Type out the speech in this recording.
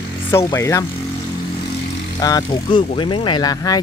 Sâu 75. Thổ cư của cái miếng này là 2.